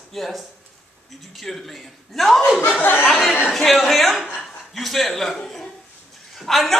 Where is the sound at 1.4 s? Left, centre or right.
Centre.